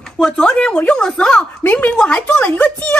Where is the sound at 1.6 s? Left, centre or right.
Left.